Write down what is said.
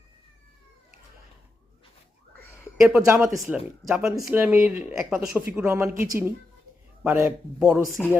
এরপর জামাত ইসলামী। জামাত ইসলামীর একমাত্র শফিকুর রহমান কি চিনি, মানে বড় সিনিয়র।